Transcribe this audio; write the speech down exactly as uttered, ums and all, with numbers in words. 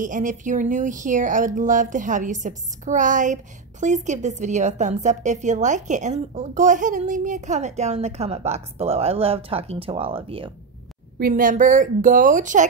And if you're new here, I would love to have you subscribe. Please give this video a thumbs up if you like it, and go ahead and leave me a comment down in the comment box below. I love talking to all of you. Remember, go check